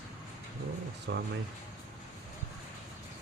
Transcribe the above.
โอ้ สอนไหม